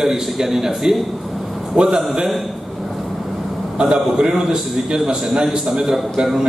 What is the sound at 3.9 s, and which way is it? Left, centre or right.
A man's voice, centre.